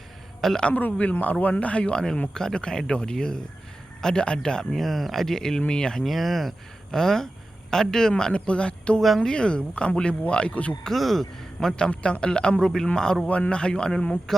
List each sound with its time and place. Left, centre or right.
0.7 s speech: left
4.7 s speech: centre
6.0 s speech: centre
6.9 s speech: centre
8.3 s speech: left
9.0 s speech: centre
9.2 s speech: left
10.9 s speech: centre
11.8 s speech: left
13.2 s speech: left
14.3 s speech: centre